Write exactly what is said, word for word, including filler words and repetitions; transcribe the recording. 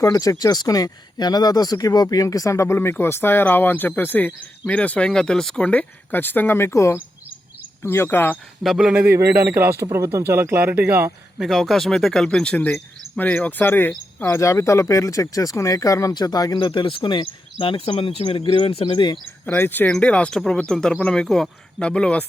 Check చేసుకుని ఈ Annadata Sukhibhava, PM Kisan డబ్బులు మీకు వస్తాయా రావా అని చెప్పేసి మీరే స్వయంగా తెలుసుకోండి. ఖచ్చితంగా మీకు ఈ యొక్క డబ్బులు అనేది వేయడానికి రాష్ట్ర ప్రభుత్వం చాలా క్లారిటీగా మీకు అవకాశం అయితే కల్పించింది. మరి ఒకసారి ఆ జాబితాలో పేర్లు చెక్ చేసుకుని, ఏ కారణం చేత ఆగిందో తెలుసుకుని, దానికి సంబంధించి మీరు గ్రీవెన్స్ అనేది రైజ్ చేయండి. రాష్ట్ర ప్రభుత్వం తరపున మీకు డబ్బులు వస్తాయి.